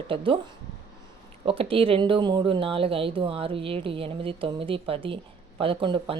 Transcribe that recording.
పెట్టద్దు. 1 2 3 4 5 6 7 8 9 10 11.